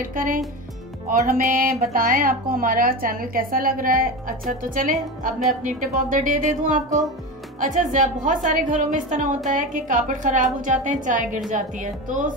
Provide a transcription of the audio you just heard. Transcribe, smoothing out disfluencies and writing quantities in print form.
करें और हमें बताएं आपको हमारा चैनल कैसा लग रहा है। अच्छा तो चलें अब मैं अपनी tip of the day दे दूं आपको। अच्छा, बहुत सारे घरों में इस तरह होता है कि कार्पेट ख़राब हो जाते हैं, चाय गिर जाती है, तो।